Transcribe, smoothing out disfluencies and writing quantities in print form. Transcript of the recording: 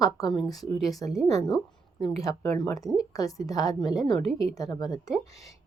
Upcoming ವೀಡಿಯೋಸಲ್ಲಿ ನಾನು ನಿಮಗೆ upload ಮಾಡ್ತೀನಿ. ಕಲಿಸಿದ್ದಾದಮೇಲೆ ನೋಡಿ ಈ ಥರ ಬರುತ್ತೆ.